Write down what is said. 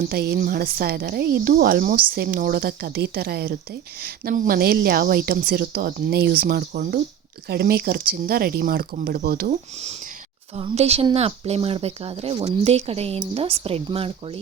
ಅಂತ ಏನು ಮಾಡಿಸ್ತಾ ಇದ್ದಾರೆ, ಇದು ಆಲ್ಮೋಸ್ಟ್ ಸೇಮ್ ನೋಡೋದಕ್ಕೆ ಅದೇ ಥರ ಇರುತ್ತೆ. ನಮ್ಗೆ ಮನೆಯಲ್ಲಿ ಯಾವ ಐಟಮ್ಸ್ ಇರುತ್ತೋ ಅದನ್ನೇ ಯೂಸ್ ಮಾಡಿಕೊಂಡು ಕಡಿಮೆ ಖರ್ಚಿಂದ ರೆಡಿ ಮಾಡ್ಕೊಂಬಿಡ್ಬೋದು. ಫೌಂಡೇಶನ್ನ ಅಪ್ಲೈ ಮಾಡಬೇಕಾದ್ರೆ ಒಂದೇ ಕಡೆಯಿಂದ ಸ್ಪ್ರೆಡ್ ಮಾಡ್ಕೊಳ್ಳಿ.